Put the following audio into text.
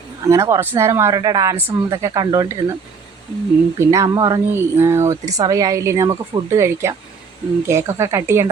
അങ്ങനെ കുറച്ച് നേരം അവരുടെ ഡാൻസും ഇതൊക്കെ കണ്ടുകൊണ്ടിരുന്നു. പിന്നെ അമ്മ പറഞ്ഞു, ഒത്തിരി സമയമായില്ലേ, ഇനി നമുക്ക് ഫുഡ് കഴിക്കാം, കേക്കൊക്കെ കട്ട് ചെയ്യേണ്ട.